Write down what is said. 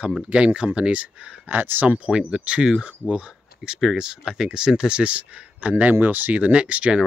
game companies. At some point, the two will experience, I think, a synthesis, and then we'll see the next generation.